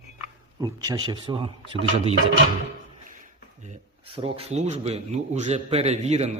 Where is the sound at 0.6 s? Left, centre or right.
Centre.